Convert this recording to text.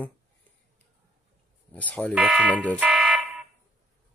It's highly recommended.